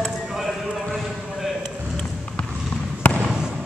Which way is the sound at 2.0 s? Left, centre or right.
Left.